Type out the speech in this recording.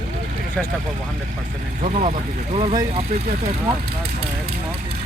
চেষ্টা করবো 100%। ধন্যবাদ আপনাকে। দুলাল ভাই, আপনি কি এত একমত? একমত।